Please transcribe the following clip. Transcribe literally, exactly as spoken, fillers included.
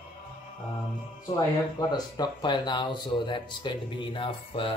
Um, so I have got a stockpile now, so that's going to be enough. Uh,